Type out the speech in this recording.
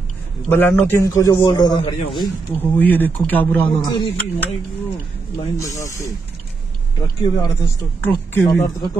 Baleno थी इनको जो बोल रहा था। गाड़ियां हो गई। ओहो ये देखो क्या बुरा हाल हो रहा है। लाइन लगा के ट्रक के भी 8-10 तो ट्रक के भी। 7-8 ट्रक।